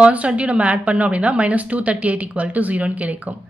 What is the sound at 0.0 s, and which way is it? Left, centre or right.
A woman's voice, right.